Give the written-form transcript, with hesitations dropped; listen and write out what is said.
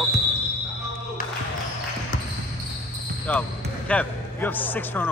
Yo, Kev, you have 6 turnovers.